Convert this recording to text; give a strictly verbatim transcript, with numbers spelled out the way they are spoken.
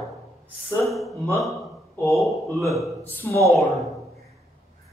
S M O L, small.